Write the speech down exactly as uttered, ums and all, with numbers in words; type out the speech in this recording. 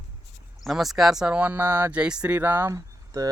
नमस्कार सर्वांना, जय श्रीराम. तर.